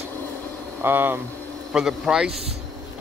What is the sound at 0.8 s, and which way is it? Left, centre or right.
Speech, centre.